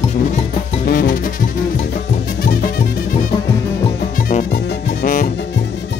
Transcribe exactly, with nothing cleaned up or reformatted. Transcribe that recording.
(no speech)